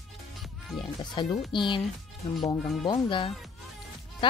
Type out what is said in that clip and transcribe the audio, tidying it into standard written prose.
Yan, tapos haluin ng bonggang-bongga.